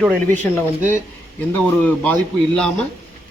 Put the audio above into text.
வீட்டோட எலிவேஷனில் வந்து எந்த ஒரு பாதிப்பும் இல்லாமல்.